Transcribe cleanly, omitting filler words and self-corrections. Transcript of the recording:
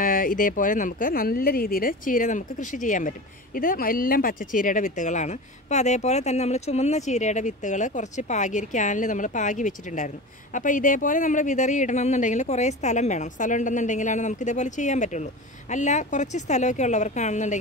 ഇതേപോലെ നമുക്ക് നല്ല രീതിയിൽ ചീര നമുക്ക് കൃഷി ചെയ്യാൻ പറ്റും. ഇത് എല്ലാം പച്ചച്ചീരയുടെ വിത്തുകളാണ്. അപ്പോൾ അതേപോലെ തന്നെ നമ്മൾ ചുമന്ന ചീരയുടെ വിത്തുകൾ കുറച്ച് പാകി ഒരു ക്യാനിൽ നമ്മൾ പാകി വെച്ചിട്ടുണ്ടായിരുന്നു. അപ്പോൾ ഇതേപോലെ നമ്മൾ വിതറി ഇടണം എന്നുണ്ടെങ്കിൽ കുറേ സ്ഥലം വേണം. സ്ഥലം ഉണ്ടെന്നുണ്ടെങ്കിലാണ് നമുക്ക് ഇതേപോലെ ചെയ്യാൻ പറ്റുള്ളൂ. അല്ല കുറച്ച് സ്ഥലമൊക്കെ ഉള്ളവർക്കാണെന്നുണ്ടെങ്കിൽ.